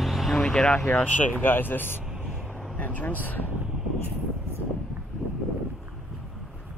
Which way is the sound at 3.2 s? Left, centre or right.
Left.